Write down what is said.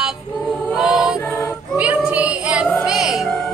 Hope, beauty, and faith.